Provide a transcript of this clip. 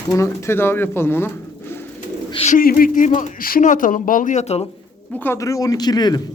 Ona tedavi yapalım ona. Şu ibikliği şunu atalım, ballıyı atalım. Bu kadroyu 12'leyelim.